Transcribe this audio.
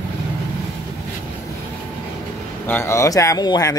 Rồi, ở xa muốn mua hàng thì.